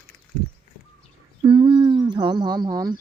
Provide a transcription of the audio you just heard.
หอมหอมหอม